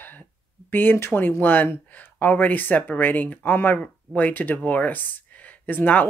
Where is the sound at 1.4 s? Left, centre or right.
Left.